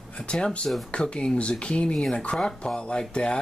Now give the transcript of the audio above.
Attempts of cooking zucchini in a crock pot like that.